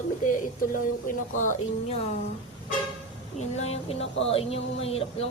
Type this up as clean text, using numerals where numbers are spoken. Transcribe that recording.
Kaya ito lang yung kinakain niya. Yan lang yung kinakain niya. Mahirap lang.